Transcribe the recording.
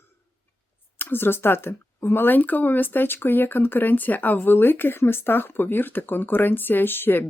Зростати. В маленькому містечку є конкуренція, а в великих містах, повірте, конкуренція ще